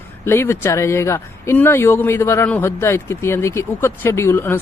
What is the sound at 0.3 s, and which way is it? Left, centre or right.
Speech, left.